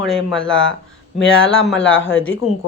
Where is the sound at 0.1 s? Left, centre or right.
Centre.